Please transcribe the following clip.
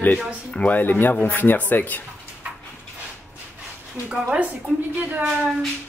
Ouais, les miens vont finir secs. Donc en vrai, c'est compliqué de.